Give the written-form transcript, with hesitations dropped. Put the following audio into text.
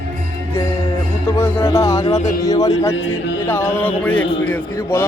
যে উত্তরপ্রদেশের একটা আগ্রাতে বিয়ে বাড়ি খাচ্ছি, এটা আলাদা রকমেরই এক্সপিরিয়েন্স, কিছু বলার।